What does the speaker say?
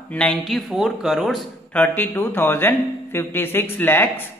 94 crore 32,056 lakhs.